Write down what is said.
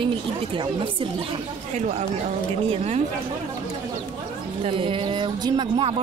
الايد بتاعه نفس الريحة. حلو قوي، جميل. تمام. تمام. ودي المجموعة.